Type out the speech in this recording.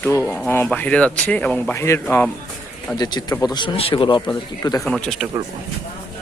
একটু বাহিরে যাচ্ছি এবং বাহিরের যে চিত্র প্রদর্শনী সেগুলো আপনাদেরকে একটু দেখানোর চেষ্টা করব।